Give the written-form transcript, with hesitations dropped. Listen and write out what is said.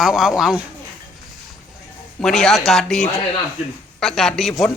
เอา มื้อนี้อากาศดี ให้น้ำกิน อากาศดี ฝน